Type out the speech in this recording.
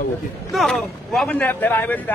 No, wa wunne ble ba we.